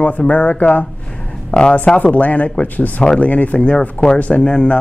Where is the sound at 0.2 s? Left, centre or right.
Left.